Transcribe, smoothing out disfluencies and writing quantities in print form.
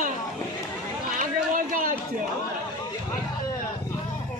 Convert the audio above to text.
আগে বল চালাচ্ছে।